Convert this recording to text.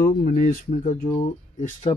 तो मैंने इसमें का जो एक्स्ट्रा